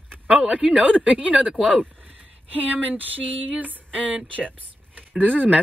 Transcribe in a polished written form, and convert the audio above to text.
Oh, like you know the quote. Ham and cheese and chips. This is messy.